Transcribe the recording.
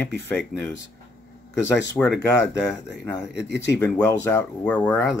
Be fake news, because I swear to God, you know, it's even wells out where I